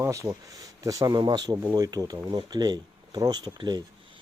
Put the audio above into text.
Масло, те саме масло було і тут, а воно клей, просто клей.